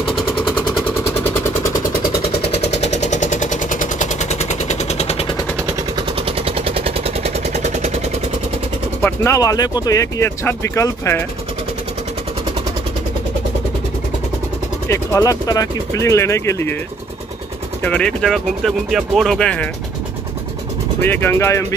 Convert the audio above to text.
तो पटना वाले को तो एक ये अच्छा विकल्प है, एक अलग तरह की फीलिंग लेने के लिए कि अगर एक जगह घूमते घूमते आप बोर हो गए हैं तो ये गंगा MV।